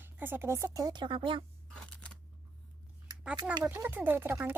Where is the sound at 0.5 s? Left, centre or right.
Right.